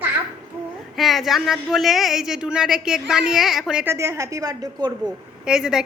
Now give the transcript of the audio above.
হ্যাঁ, জান্নাত বলে এই যে ডোনারে কেক বানিয়ে এখন এটা দিয়ে হ্যাপি বার্থডে করব। এই যে দেখ।